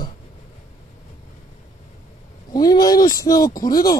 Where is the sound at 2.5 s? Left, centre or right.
Centre.